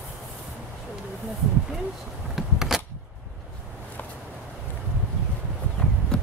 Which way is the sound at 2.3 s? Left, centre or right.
Centre.